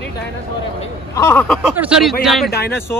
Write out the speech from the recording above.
Dinosaur है भाई। Sorry, यहाँ पे डायनासोर।